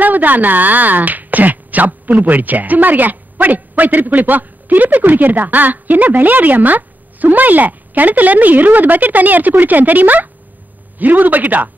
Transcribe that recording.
அவ்வளவுதானா? சப்புன்னு போயிடுச்சே. சும்மா இருக்க, போடி போய் திருப்பி குளிப்போம். திருப்பி குளிக்கிறதா? என்ன விளையாடுறியாமா? சும்மா இல்ல, கிணத்துல இருந்து 20 பக்கெட் தண்ணி அரைச்சு குளிச்சேன் தெரியுமா? 20 பக்கெட்டா?